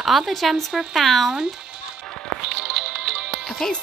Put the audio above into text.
All the gems were found. Okay,